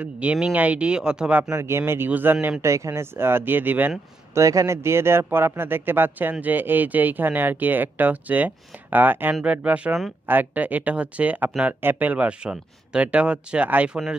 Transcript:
Gaming ID অথবা আপনার গেমের ইউজার নেমটা এখানে দিয়ে দিবেন। তো এখানে দিয়ে দেওয়ার পর আপনারা দেখতে পাচ্ছেন যে এই যে এইখানে আর কি একটা হচ্ছে অ্যান্ড্রয়েড ভার্সন, আর একটা এটা হচ্ছে আপনার অ্যাপেল ভার্সন। তো এটা হচ্ছে আইফোনের।